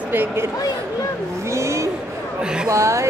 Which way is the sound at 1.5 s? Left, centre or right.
Right.